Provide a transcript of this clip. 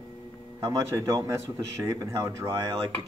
How much I don't mess with the shape and how dry I like to